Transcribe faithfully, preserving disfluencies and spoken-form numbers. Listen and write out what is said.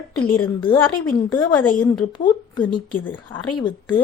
இருந்து அறிவின் தேவதை இன்று பூத்து நிற்குது. அறிவு.